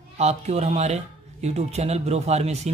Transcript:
आपके और हमारे YouTube channel bro pharmacy.